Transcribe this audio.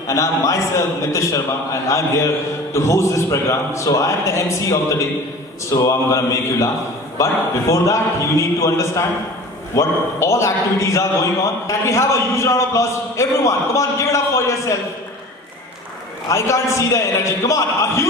And I'm myself, Nitish Sharma, and I'm here to host this program. So I'm the MC of the day, so I'm gonna make you laugh. But before that, you need to understand what all activities are going on. And we have a huge round of applause, everyone. Come on, give it up for yourself. I can't see the energy. Come on, a huge